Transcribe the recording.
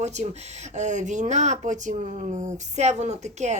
Потім війна, потім все воно таке.